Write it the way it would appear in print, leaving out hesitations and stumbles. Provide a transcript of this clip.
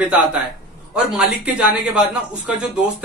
बिताता है। और मालिक के जाने के बाद ना उसका जो दोस्त